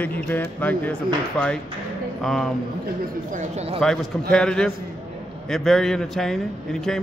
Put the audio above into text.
Big event like this, a big fight. Fight was competitive and very entertaining, and he came.